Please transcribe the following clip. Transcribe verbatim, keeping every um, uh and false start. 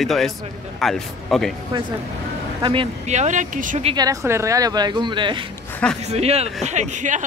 Es Alf, ok. Puede ser. También. Y ahora que yo qué carajo le regalo para el cumple a este señor. ¿Qué hago?